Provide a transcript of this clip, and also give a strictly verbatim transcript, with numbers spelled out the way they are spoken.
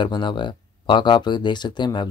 बना हुआ है। पार्क आप देख सकते हैं, मैं।